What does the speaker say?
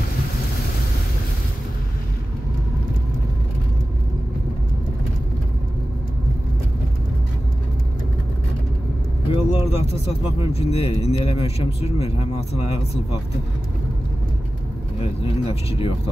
Bu yollarda ata satmaq mümkün deyil. İndi elə möhkəm sürmür, həm atın ayağı çılpaqdır. Özünün də fikri yoxdur.